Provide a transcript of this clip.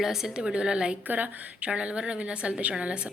असेल तर व्हिडिओला लाईक करा, चॅनलवर नवीन असाल तर चॅनलला.